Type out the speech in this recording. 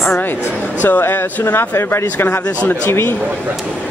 All right. So soon enough, everybody's gonna have this on the TV.